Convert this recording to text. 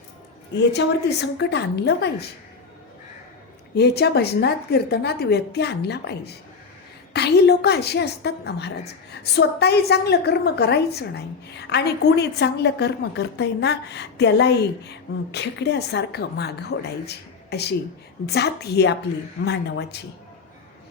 याच्यावरती संकट आणलं पाहिजे, याच्या भजनात कीर्तनात व्यक्ती आणला पाहिजे. काही लोक असे असतात ना महाराज, स्वतःही चांगलं कर्म करायचं नाही आणि कोणी चांगलं कर्म करतंय ना त्यालाही खेकड्यासारखं मागं ओढायची, अशी जात ही आपली मानवाची.